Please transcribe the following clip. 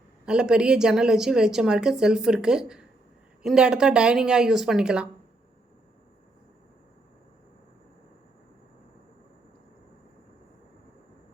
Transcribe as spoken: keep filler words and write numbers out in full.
நல்ல பெரிய ஜன்னல் வச்சு வெளிச்சமாக இருக்குது. செல்ஃப் இருக்குது. இந்த இடத்த டைனிங்காக யூஸ் பண்ணிக்கலாம்.